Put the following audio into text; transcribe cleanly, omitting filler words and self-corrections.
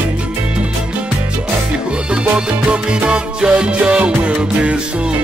So have you heard about the coming of Jah Jah will be soon.